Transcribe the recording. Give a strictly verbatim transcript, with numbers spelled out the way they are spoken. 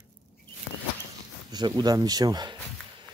Że uda mi się.